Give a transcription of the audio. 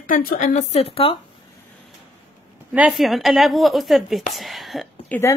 أيقنت أن الصدق نافع. ألعب وأثبت. إذا.